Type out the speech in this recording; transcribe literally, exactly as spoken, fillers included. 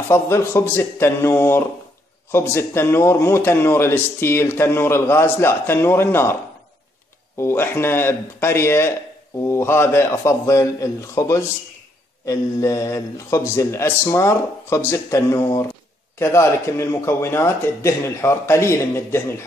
أفضل خبز التنور، خبز التنور مو تنور الستيل، تنور الغاز، لا، تنور النار. وإحنا بقرية، وهذا أفضل الخبز الخبز الأسمر، خبز التنور. كذلك من المكونات الدهن الحر، قليل من الدهن الحر.